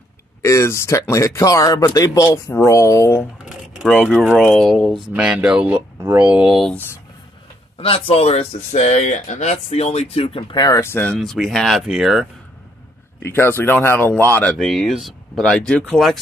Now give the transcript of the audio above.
is technically a car, but they both roll. Grogu rolls, Mando rolls. And that's all there is to say, and that's the only two comparisons we have here, because we don't have a lot of these, but I do collect